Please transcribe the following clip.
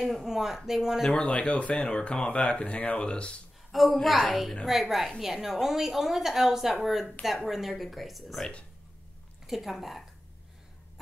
They wanted. They weren't like, oh, Fëanor, come on back and hang out with us. Oh, right, you know? Right. Yeah, no, only the elves that were in their good graces. Right. Could come back.